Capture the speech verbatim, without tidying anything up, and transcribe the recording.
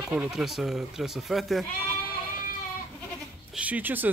Acolo trebuie să, trebuie să fete. Și ce să